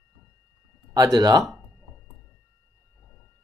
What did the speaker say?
adalah.